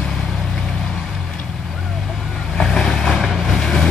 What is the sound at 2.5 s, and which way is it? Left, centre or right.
Vehicle, centre.